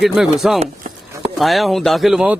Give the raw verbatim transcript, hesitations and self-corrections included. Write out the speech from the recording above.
में घुसा हूँ, आया हूँ, दाखिल हुआ हूँ।